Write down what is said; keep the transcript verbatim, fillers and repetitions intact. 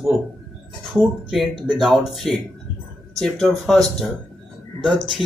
Book Footprint Without Feet. Chapter First, The.